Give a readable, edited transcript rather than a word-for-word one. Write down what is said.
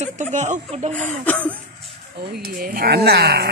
Tugtugaok po daw mo. Oh yeah. Ana.